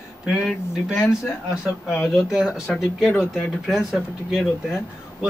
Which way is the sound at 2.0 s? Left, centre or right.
Centre.